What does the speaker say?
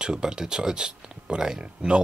to, but it's what I know.